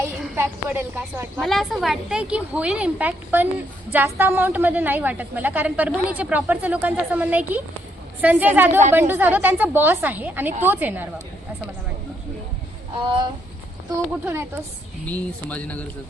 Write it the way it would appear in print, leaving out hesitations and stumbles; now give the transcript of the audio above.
काही इम्पॅक्ट पडेल का असं वाटतं? मला असं वाटतंय की होईल इम्पॅक्ट, पण जास्त अमाऊंटमध्ये नाही वाटत मला, कारण परभणीचे प्रॉपरच्या लोकांचं असं म्हणणं आहे की संजय जाधव, बंडू जाधव त्यांचा बॉस आहे आणि तोच येणार वापस, असं मला वाटतं. तू कुठून येतोस? मी संभाजीनगरचा.